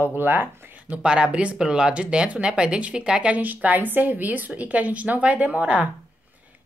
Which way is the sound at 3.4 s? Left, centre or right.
Right.